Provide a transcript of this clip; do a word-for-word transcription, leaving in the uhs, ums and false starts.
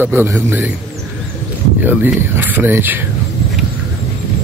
Isabel do Rio Negro. E ali à frente.